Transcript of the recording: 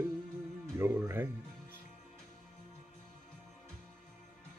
Your hands.